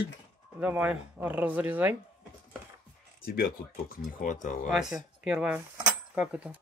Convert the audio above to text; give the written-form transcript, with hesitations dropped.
Давай, разрезай. Тебя тут только не хватало, Ася, первая. Как это?